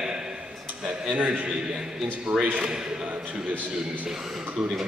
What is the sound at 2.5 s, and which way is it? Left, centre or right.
Speech, right.